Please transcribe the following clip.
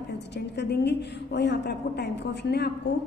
यहाँ से चेंज कर देंगे। और यहाँ पर आपको टाइम का ऑप्शन है, आपको।